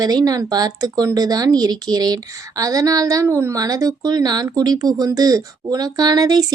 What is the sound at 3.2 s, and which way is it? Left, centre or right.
Speech, right.